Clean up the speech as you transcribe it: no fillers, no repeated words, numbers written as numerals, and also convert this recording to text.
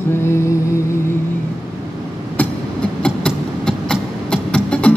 Way.